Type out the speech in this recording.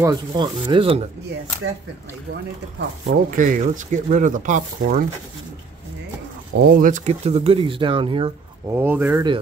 Was wanting, isn't it? Yes, definitely. Wanted the popcorn. Okay, let's get rid of the popcorn. Okay. Oh, let's get to the goodies down here. Oh, there it is.